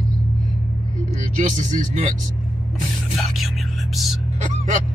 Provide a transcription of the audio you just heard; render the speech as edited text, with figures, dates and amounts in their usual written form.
Justice these nuts. I'm gonna vacuum your lips.